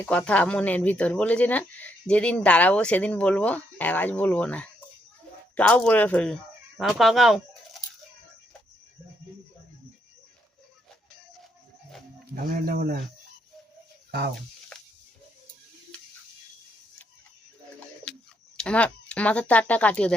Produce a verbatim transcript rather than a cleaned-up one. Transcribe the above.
কথা মনের ভিতর বলেছি না, যেদিন দাঁড়াবো সেদিন বলবো, এক আজ বলবো না, তাও বলে ফেলি। খাও খাও খাও। আমি আর নেবো না, খাও। আমার মাথার তারটা কাটিয়ে দেয়।